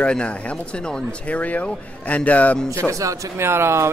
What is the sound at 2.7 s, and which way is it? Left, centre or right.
Speech, right.